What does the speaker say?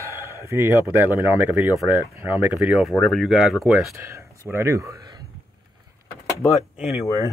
If you need help with that, let me know. I'll make a video for that. I'll make a video for whatever you guys request. That's what I do. But anyway,